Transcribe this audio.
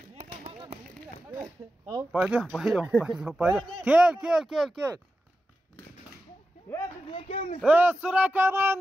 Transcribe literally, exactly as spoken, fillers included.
Пойдем, пойдем, пойдем, пойдем. Кел, кел, кел, кел. Е, біз екеуміз. Э, Сура команда.